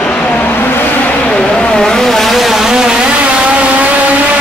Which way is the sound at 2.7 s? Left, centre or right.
Centre.